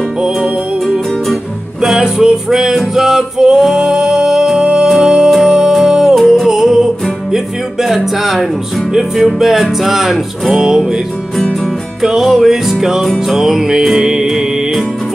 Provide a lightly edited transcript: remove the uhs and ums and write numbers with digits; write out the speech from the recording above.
Oh, that's what friends are for. If you bad times, always, always count on me.